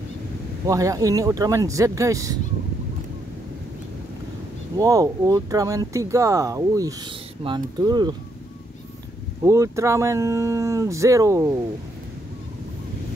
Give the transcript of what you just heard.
Wah, yang ini Ultraman Z guys. Wow, Ultraman 3. Wih, mantul. Ultraman Zero.